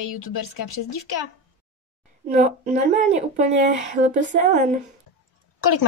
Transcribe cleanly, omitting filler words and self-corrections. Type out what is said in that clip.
Youtuberská přezdívka? No, normálně úplně LPS Ellen. Kolik